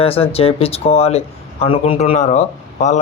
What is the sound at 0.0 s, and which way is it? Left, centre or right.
Speech, left.